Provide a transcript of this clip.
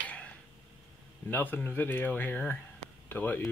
Nothing video here to let you